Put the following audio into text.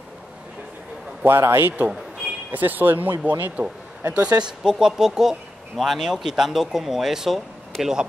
Cuadradito. Ese esto es muy bonito. Entonces, poco a poco nos han ido quitando como eso que los